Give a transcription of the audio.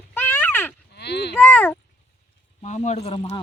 మామ అడుగురా మా.